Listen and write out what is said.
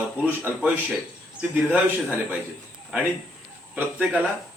पुरुष अल्पायुष्य आहेत ते दीर्घायुष्य झाले पाहिजेत आणि प्रत्येकाला.